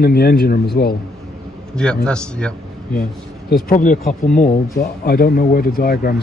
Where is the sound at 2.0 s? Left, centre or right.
Centre.